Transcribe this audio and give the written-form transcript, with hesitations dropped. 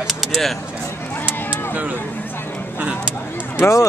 Yeah. Totally. No.